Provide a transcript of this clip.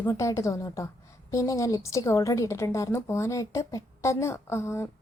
ബുദ്ധിമുട്ടായിട്ട് തോന്നും കേട്ടോ. പിന്നെ ഞാൻ ലിപ്സ്റ്റിക് ഓൾറെഡി ഇട്ടിട്ടുണ്ടായിരുന്നു. പോകാനായിട്ട് പെട്ടെന്ന്.